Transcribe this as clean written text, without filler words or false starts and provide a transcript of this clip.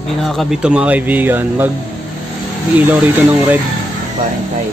Hindi nakakabit to mga kaibigan, mag-ilaw rito ng red. Fahrenheit.